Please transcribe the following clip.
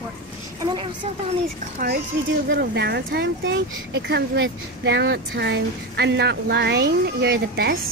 And then I also found these cards. We do a little Valentine thing. It comes with Valentine, I'm not lying, you're the best.